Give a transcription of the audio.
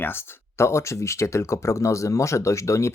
To oczywiście tylko prognozy, może dojść do